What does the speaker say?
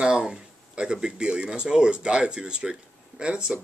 Sound like a big deal, you know? I say, oh, his diet's even strict. Man, it's a